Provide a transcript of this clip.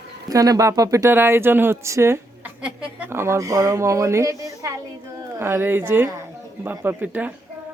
এখানে বাপা পিঠার আয়োজন হচ্ছে, আমার বড় মামনি। আর এই যে বাপা পিঠা।